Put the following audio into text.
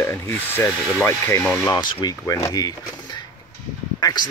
And he said that the light came on last week when he accidentally